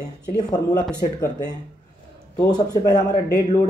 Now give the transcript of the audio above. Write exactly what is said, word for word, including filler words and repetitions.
हैं। चलिए फार्मूला पे सेट करते हैं। तो सबसे पहले हमारा डेड लोड।